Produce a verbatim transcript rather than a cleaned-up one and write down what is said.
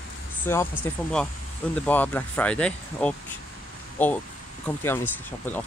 Så jag hoppas ni får en bra, underbar Black Friday och, och kom till om ni ska köpa något.